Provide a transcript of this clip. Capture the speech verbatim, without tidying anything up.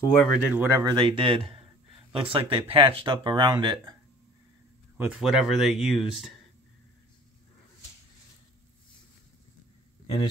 Whoever did whatever they did, looks like they patched up around it with whatever they used. And it's